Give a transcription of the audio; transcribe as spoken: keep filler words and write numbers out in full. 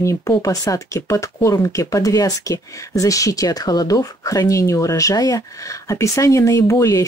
По посадке, подкормке, подвязке, защите от холодов, хранению урожая, описание наиболее